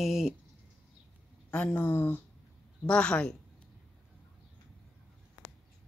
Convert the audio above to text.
Ano, bahay.